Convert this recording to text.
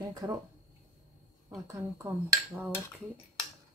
Karo waa kan corn flourkii.